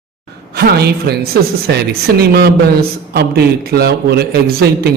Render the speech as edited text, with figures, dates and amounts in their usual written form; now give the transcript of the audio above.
Hi friends, sorry cinema buzz அப்டேட்டில் ஒரு exciting.